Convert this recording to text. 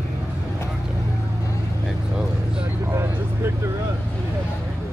That color is hard. Just picked her up.